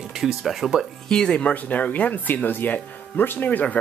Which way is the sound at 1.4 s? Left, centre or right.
Left.